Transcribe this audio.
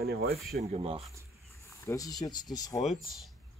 Häufchen gemacht. Das ist jetzt das Holz.